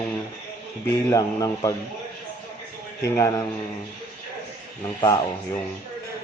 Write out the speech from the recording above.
Bilang ng paghinga ng tao, yung